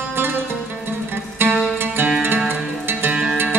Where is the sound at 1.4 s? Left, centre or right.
Right.